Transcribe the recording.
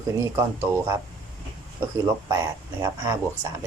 คือหนี้ก้อนโตครับ ก็คือลบ8นะครับ5บวก3เป็น